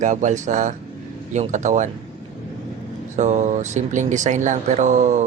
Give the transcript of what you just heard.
Sagabal sa iyong katawan. So, simpleng design lang pero